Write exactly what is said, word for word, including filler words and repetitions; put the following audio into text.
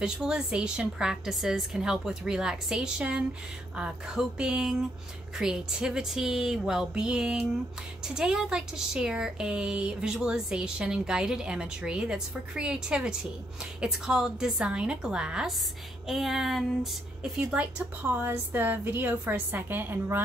Visualization practices can help with relaxation, uh, coping, creativity, well-being. Today I'd like to share a visualization and guided imagery that's for creativity. It's called Design a Glass, and if you'd like to pause the video for a second and run